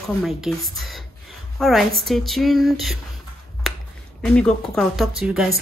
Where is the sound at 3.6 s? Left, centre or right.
Centre.